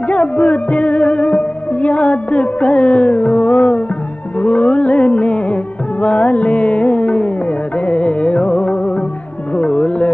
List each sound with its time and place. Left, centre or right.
0.1 s music: left
4.4 s music of bollywood: left
7.8 s music: left